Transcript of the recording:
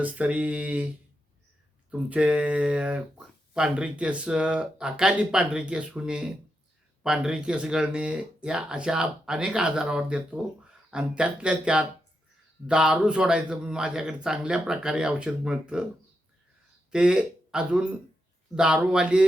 तरी तुमचे पांढरे केस, अकाली पांढरे केस होणे, पांढरे केस गळणे या अशा अनेक आजारावर देतो. आणि त्यातल्या त्यात दारू सोडायचं माझ्याकडे चांगल्या प्रकारे औषध मिळतं. ते अजून दारूवाली.